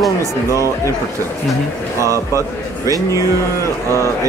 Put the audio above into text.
Long is not important. But when you